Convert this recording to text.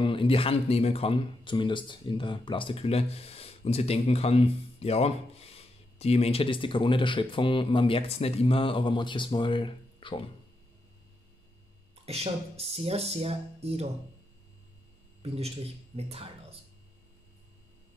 In die Hand nehmen kann, zumindest in der Plastikhülle, und sich denken kann, ja, die Menschheit ist die Krone der Schöpfung, man merkt's nicht immer, aber manches Mal schon. Es schaut sehr, sehr edel, Bindestrich Metall aus.